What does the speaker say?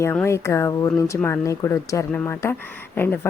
ఇక ఊరు నుంచి మా అన్నయ్య కూడా వచ్చారనమాట. అండ్.